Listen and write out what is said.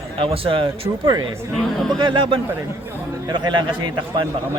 I was a trooper eh. Kumbaga laban pa rin. Pero kailangan kasi takpan, baka.